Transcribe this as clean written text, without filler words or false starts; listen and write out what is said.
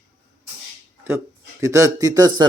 तर तिथं तिथंच.